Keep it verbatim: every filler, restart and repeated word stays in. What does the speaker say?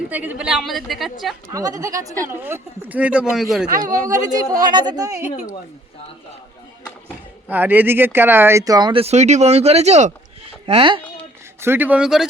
বলে আমাদের দেখাচ্ছ, আমাদের দেখাচ্ছ কেন? তুমি তো বমি করেছো। আমি বমি করেছি, প্রমাণ আছে তুমি। আর এদিকে কারা? এই তো আমাদের সুইটি বমি করেছো। হ্যাঁ, সুইটি বমি করেছো।